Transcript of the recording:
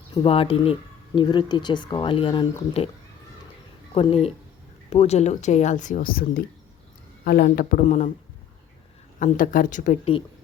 వాటిని నివృత్తి చేసుకోవాలి అని అనుకుంటే కొన్ని పూజలు చేయాల్సి వస్తుంది. అలాంటప్పుడు మనం అంత ఖర్చు పెట్టి.